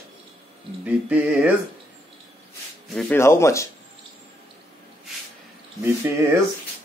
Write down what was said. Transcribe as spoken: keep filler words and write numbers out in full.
B P is, B P is how much? B P is